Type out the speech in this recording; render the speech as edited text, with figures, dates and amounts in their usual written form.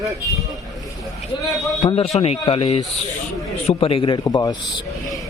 1541 super A grade કપાસ.